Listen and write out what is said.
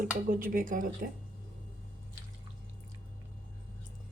ಸ್ವಲ್ಪ ಗೊಜ್ಜು ಬೇಕಾಗುತ್ತೆ.